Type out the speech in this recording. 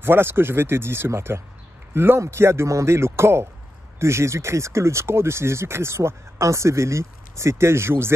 Voilà ce que je vais te dire ce matin. L'homme qui a demandé le corps de Jésus-Christ, que le corps de Jésus-Christ soit enseveli, c'était Joseph.